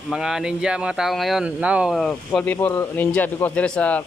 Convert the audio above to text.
Mga ninja mga tao ngayon. Now, all people ninja because there is a